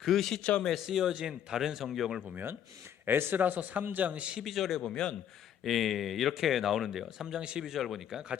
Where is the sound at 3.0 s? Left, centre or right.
Right.